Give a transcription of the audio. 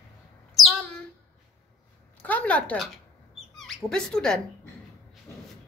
Komm. Komm, Lotte. Wo bist du denn?